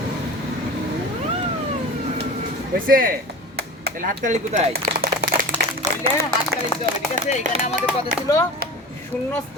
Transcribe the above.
হয়েছে? তাহলে হাততালি কোথায়? তাহলে হাততালি দিতে হবে, ঠিক আছে? এখানে আমাদের কথা ছিল শূন্য।